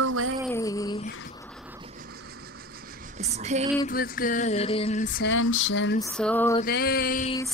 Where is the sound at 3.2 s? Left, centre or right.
Right.